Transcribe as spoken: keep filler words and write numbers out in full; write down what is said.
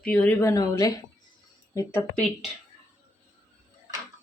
Puree बनवले, इथं पीठ.